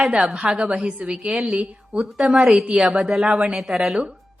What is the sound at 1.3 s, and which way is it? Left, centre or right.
A woman's voice, centre.